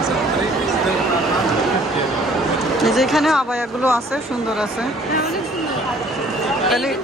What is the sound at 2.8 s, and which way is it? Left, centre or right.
Speech, centre.